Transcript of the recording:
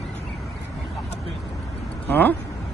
ها؟